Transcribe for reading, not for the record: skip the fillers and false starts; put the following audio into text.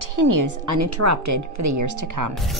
Continues uninterrupted for the years to come.